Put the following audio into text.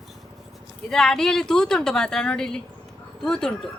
ಇದರ ಅಡಿಯಲ್ಲಿ ತೂತುಂಟು ಮಾತ್ರ ನೋಡಿ, ಇಲ್ಲಿ ತೂತುಂಟು.